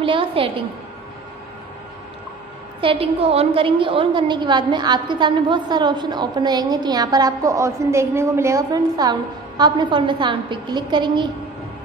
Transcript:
मिलेगा setting. Setting को on करेंगे। ऑन करने के बाद में आपके सामने बहुत सारे ऑप्शन ओपन हो जाएंगे। तो यहाँ पर आपको ऑप्शन देखने को मिलेगा फ्रेंड साउंड। आप अपने फ़ोन में साउंड पे क्लिक करेंगे।